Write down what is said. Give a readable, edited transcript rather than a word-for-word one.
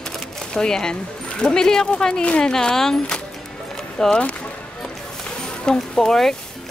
So, yan. Bumili ako kanina ng itong pork.